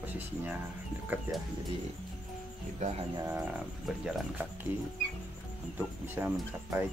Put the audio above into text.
Posisinya dekat ya, jadi kita hanya berjalan kaki untuk bisa mencapai.